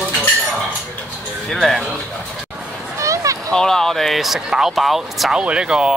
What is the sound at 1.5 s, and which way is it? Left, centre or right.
Speech, centre.